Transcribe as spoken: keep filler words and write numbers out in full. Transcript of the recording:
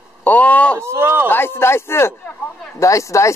어, Nice, nice. Nice, nice.